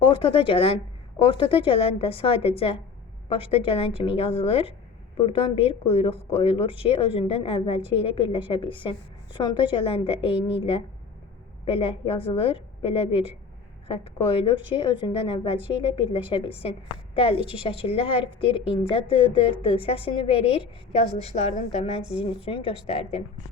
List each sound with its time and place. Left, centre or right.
0.0 s speech: centre